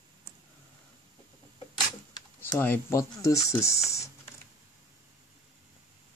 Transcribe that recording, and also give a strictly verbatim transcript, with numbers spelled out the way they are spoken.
So I bought this is.